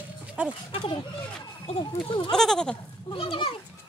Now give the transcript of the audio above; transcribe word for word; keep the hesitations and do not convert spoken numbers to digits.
এই।